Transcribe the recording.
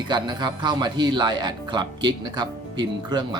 กันนะครับ เข้ามาที่ Line @clubgig นะครับ พิมพ์เครื่องหมาย